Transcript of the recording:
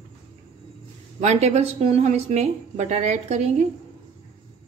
1 tablespoon हम इसमें butter add करेंगे।